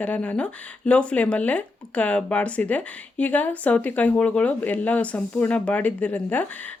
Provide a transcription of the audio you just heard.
ಥರ ನಾನು ಲೋ ಫ್ಲೇಮಲ್ಲೇ ಬಾಡಿಸಿದೆ. ಈಗ ಸೌತೆಕಾಯಿ ಹೋಳುಗಳು ಎಲ್ಲ ಸಂಪೂರ್ಣ ಬಾಡಿದ್ದರಿಂದ.